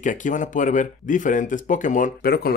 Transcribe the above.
Que aquí van a poder ver diferentes Pokémon, pero con